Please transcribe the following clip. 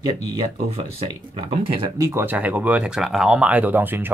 121 over 4。嗱，咁其實呢個就係個 vertex 啦。嗱，我 mark 喺度當算數。